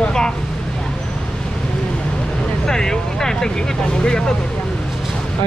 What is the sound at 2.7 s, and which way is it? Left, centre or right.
Speech, centre.